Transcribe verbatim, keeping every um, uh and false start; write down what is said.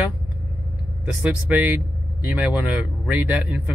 The slip speed, you may want to read that information.